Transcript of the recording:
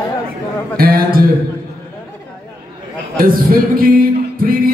And इस film की pre.